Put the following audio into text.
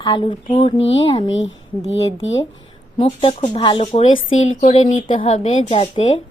আলুর পুর নিয়ে আমি দিয়ে দিয়ে মুখটা খুব ভালো করে সিল করে নিতে হবে, যাতে